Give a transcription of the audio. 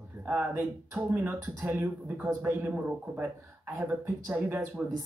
They told me not to tell you because ba ile Morocco, but I have a picture. You guys will decide.